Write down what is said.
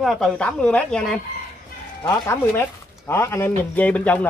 Từ 80 m nha anh em. Đó, 80 m. Đó, anh em nhìn dây bên trong nè.